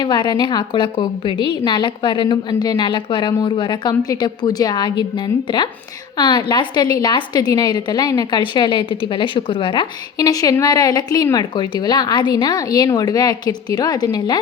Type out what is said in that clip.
ವಾರನೇ ಹಾಕ್ಕೊಳಕ್ಕೆ ಹೋಗಬೇಡಿ. 4 ವಾರನೂ ಅಂದರೆ 4 ವಾರ 3 ವಾರ ಕಂಪ್ಲೀಟಾಗಿ ಪೂಜೆ ಆಗಿದ ನಂತರ ಲಾಸ್ಟಲ್ಲಿ ಲಾಸ್ಟ್ ದಿನ ಇರುತ್ತಲ್ಲ, ಇನ್ನು ಕಳಶ ಎಲ್ಲ ಎತ್ತುತ್ತೀವಲ್ಲ ಶುಕ್ರವಾರ, ಇನ್ನು ಶನಿವಾರ ಎಲ್ಲ ಕ್ಲೀನ್ ಮಾಡ್ಕೊಳ್ತೀವಲ್ಲ, ಆ ದಿನ ಏನು ಒಡವೆ ಹಾಕಿರ್ತೀರೋ ಅದನ್ನೆಲ್ಲ.